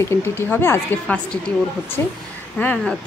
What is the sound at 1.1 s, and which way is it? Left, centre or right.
Speech, centre.